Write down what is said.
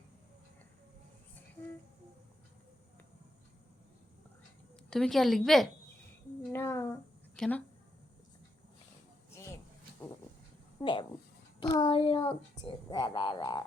তুমি কি আর লিখবে? না। কেন? ভালো লাগছে।